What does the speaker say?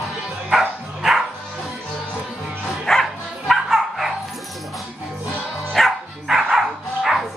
(no speech)